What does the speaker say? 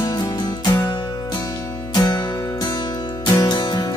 (no speech)